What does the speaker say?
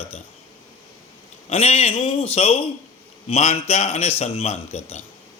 હતા અને એનું સૌ માનતા અને સન્માન કરતા.